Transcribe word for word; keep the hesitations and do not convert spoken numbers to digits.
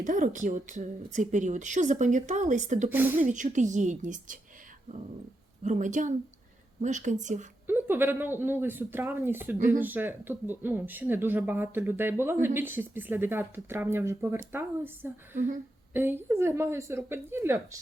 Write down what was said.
Да, роки, от е, цей період, що запам'ятались та допомогли відчути єдність е, громадян, мешканців? Ми повернулись у травні сюди Мгм. вже. Тут бу- ну, ще не дуже багато людей було, але Мгм. більшість після дев'ятого травня вже поверталися. Угу. Е, Я займаюся рукоділлям.